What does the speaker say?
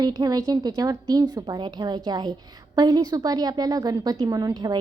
ठेवायची आणि त्याच्यावर 3 सुपाऱ्या ठेवायच्या आहे. पहिली सुपारी आपल्याला गणपती म्हणून ठेवायची.